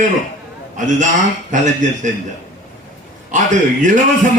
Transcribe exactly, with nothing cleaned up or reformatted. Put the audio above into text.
சேரும். அதுதான் கலைஞர் செஞ்சார். அது இலவச.